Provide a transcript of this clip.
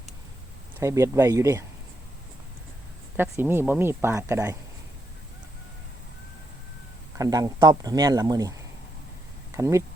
ใช้เบ็ดไว้อยู่เด้ จักสิมีบ่มีปลาก็ได้ คันดังตอบแม่นละมื้อนี้ คันมิด